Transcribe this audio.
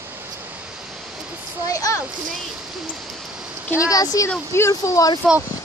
Like a slight, oh, can you guys see the beautiful waterfall?